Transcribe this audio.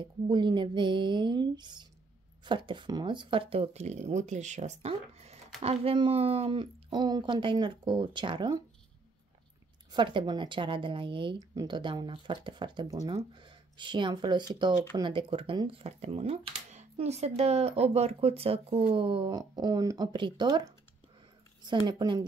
Cu buline verzi. Foarte frumos, foarte util, util și ăsta. Avem un container cu ceară. Foarte bună ceara de la ei, întotdeauna foarte, foarte bună. Și am folosit-o până de curând, foarte bună. Ni se dă o bărcuță cu un opritor să ne punem.